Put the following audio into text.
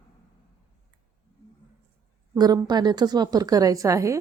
गरम पाण्याचाच वापर करायचा आहे.